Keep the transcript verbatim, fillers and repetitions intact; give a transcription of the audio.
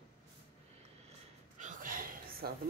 Okay, so the